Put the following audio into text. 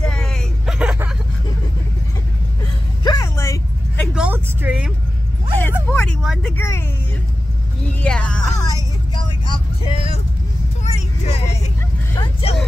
Day. Currently in Goldstream, it is 41 degrees. Yeah. High is going up to 23. Sunset.